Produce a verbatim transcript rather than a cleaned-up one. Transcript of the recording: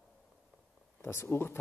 Das Urteil.